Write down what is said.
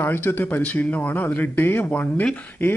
ആഴ്ചത്തെ പരിശീലനമാണ്. അതിൽ ഡേ 1-ൽ.